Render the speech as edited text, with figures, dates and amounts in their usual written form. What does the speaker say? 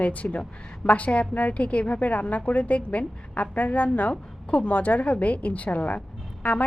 হয়েছিল। বাসায় আপনারা ঠিক এভাবে রান্না করে দেখবেন, আপনার রান্নাও খুব মজার হবে ইনশাল্লাহ। আমার।